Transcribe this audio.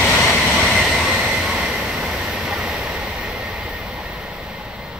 (no speech)